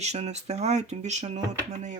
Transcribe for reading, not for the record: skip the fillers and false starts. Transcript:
Не встигаю, тим більше, ну, от в мене є.